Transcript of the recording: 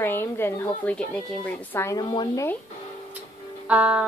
Framed and hopefully get Nikki and Brie to sign them one day.